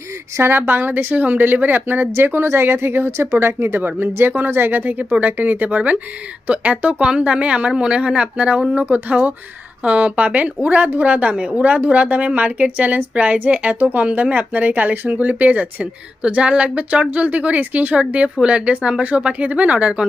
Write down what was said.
সারা বাংলাদেশে home delivery. আপনারা যে কোনো জায়গা থেকে হচ্ছে প্রোডাক্ট নিতে পারবেন, যে কোনো জায়গা থেকে প্রোডাক্টটা নিতে পারবেন। তো এত কম দামে আমার মনে হয় না আপনারা অন্য কোথাও পাবেন। উড়া ধুরা দামে, উড়া ধুরা দামে, মার্কেট চ্যালেঞ্জ প্রাইজে এত কম দামে আপনারা এই কালেকশনগুলি পেয়ে যাচ্ছেন। তো যার লাগবে চটজলদি করে স্ক্রিনশট দিয়ে full address, number সহ পাঠিয়ে দেবেন, অর্ডার।